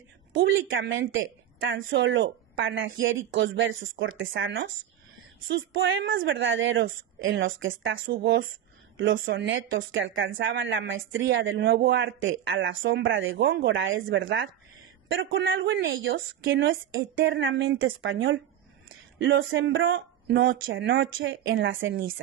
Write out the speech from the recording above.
Públicamente tan solo panegíricos versos cortesanos? Sus poemas verdaderos, en los que está su voz, los sonetos que alcanzaban la maestría del nuevo arte a la sombra de Góngora, es verdad, pero con algo en ellos que no es eternamente español. Los sembró noche a noche en la ceniza.